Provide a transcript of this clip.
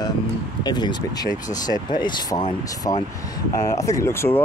Everything's a bit cheap, as I said, but it's fine, it's fine. I think it looks all right.